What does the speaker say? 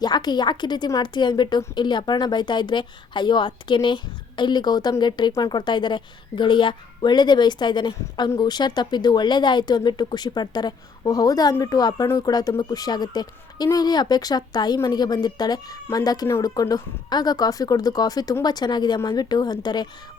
ಯಾಕೆ ಯಾಕೆ ಈ ರೀತಿ ಮಾಡ್ತೀಯ ಅಂದ್ಬಿಟ್ಟು ಇಲ್ಲಿ ಅಪರ್ಣ ಬೈತಾ ಇದ್ದರೆ, ಅಯ್ಯೋ ಅದಕ್ಕೇನೆ ಇಲ್ಲಿ ಗೌತಮ್ಗೆ ಟ್ರೀಟ್ಮೆಂಟ್ ಕೊಡ್ತಾ ಇದ್ದಾರೆ, ಗೆಳೆಯ ಒಳ್ಳೇದೇ ಬಯಸ್ತಾ ಇದ್ದಾನೆ, ಅವ್ನಿಗೆ ಹುಷಾರು ತಪ್ಪಿದ್ದು ಒಳ್ಳೇದಾಯಿತು ಅಂದ್ಬಿಟ್ಟು ಖುಷಿ ಪಡ್ತಾರೆ. ಓ ಹೌದಾ ಅಂದ್ಬಿಟ್ಟು ಅಪರ್ಣಗೂ ಕೂಡ ತುಂಬ ಖುಷಿ ಆಗುತ್ತೆ. ಇನ್ನು ಇಲ್ಲಿ ಅಪೇಕ್ಷಾ ತಾಯಿ ಮನೆಗೆ ಬಂದಿರ್ತಾಳೆ ಮಂದಾಕಿನ ಹುಡುಕೊಂಡು. ಆಗ ಕಾಫಿ ಕುಡಿದು ಕಾಫಿ ತುಂಬ ಚೆನ್ನಾಗಿದೆ ಅಮ್ಮ ಅಂದ್ಬಿಟ್ಟು ಅಂತಾರೆ.